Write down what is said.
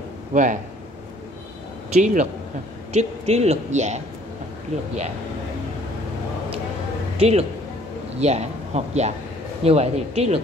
Và trí lực, trí lực giả, trí lực giả, trí lực giả hoặc giả. Như vậy thì trí lực.